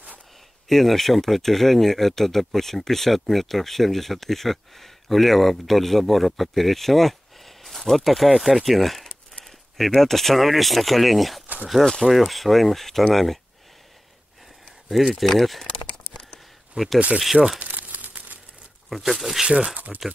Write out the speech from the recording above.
И на всем протяжении это, допустим, 50 метров, 70 еще влево вдоль забора поперечного. Вот такая картина. Ребята, становлюсь на колени, жертвую своими штанами. Видите, нет? Вот это все. Вот это все. Вот это.